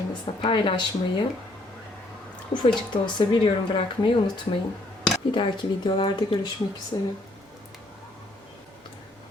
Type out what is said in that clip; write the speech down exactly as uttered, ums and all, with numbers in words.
Paylaşmayı, ufacık da olsa bir yorum bırakmayı unutmayın. Bir dahaki videolarda görüşmek üzere.